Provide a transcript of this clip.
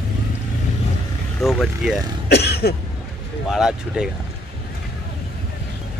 2 बज गया है, भाड़ा छूटेगा।